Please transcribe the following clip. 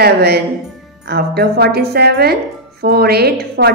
After 47, 4 8 47.